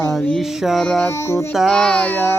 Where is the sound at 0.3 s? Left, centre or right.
Centre.